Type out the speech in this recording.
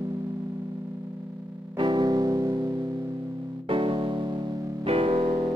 (no speech)